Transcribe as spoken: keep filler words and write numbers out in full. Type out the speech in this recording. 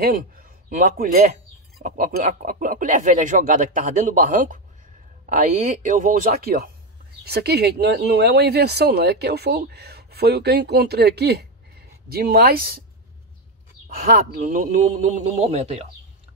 Uma colher, uma, uma, uma, uma colher velha jogada que tava dentro do barranco. Aí eu vou usar aqui, ó. Isso aqui, gente, não é, não é uma invenção, não. É que eu foi, foi o que eu encontrei aqui de mais rápido no, no, no, no momento aí, ó.